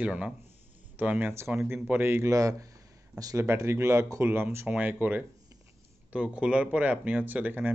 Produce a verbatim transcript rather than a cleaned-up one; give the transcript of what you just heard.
ছিল না। তো আমি আজকে অনেকদিন পরে এইগুলা আসলে ব্যাটারিগুলা খুললাম সময় করে। তো খোলার পরে আপনি হচ্ছে এখানে।